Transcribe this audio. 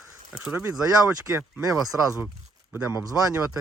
Так що робіть заявочки, ми вас одразу будемо обзванювати.